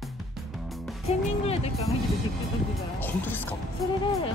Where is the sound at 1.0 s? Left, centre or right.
Centre.